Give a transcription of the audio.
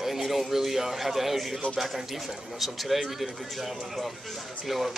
And you don't really have the energy to go back on defense. You know, so today we did a good job of, you know, of